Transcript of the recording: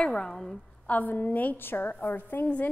Pyrome of nature or things in